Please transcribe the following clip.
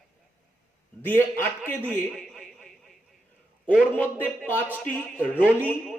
দিয়ে আটকে দিয়ে ওর মধ্যে 5টি রলি।